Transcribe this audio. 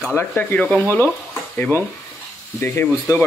কালারটা কীরকম হলো এবং দেখে বুঝতেও।